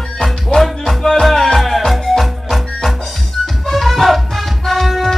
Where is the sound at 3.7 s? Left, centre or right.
Centre.